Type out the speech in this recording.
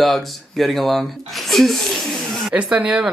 Dogs getting along. Esta nieve me